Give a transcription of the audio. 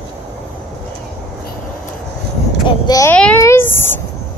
And there's